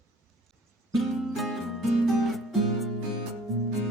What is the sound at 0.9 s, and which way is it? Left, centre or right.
Music, centre.